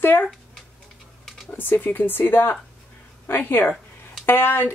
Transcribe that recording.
There. Let's see if you can see that right here. And